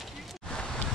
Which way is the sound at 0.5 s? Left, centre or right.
Centre.